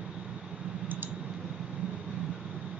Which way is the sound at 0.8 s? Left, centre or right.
Right.